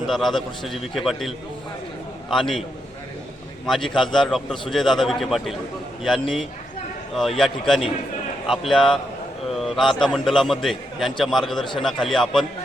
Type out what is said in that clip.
आमदार राधाकृष्णजी विखे पाटील आणि माजी खासदार डॉक्टर सुजयदादा विखे पाटील यांनी या ठिकाणी आपल्या राहता मंडलामध्ये यांच्या मार्गदर्शनाखाली आपण.